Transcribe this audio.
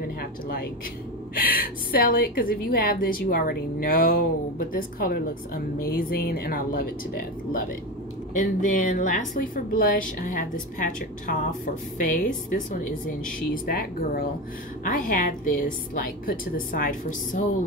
Have to like sell it, because if you have this, you already know. But this color looks amazing and I love it to death. Love it. And then lastly for blush, I have this Patrick Ta for face. This one is in She's That Girl. I had this like put to the side for so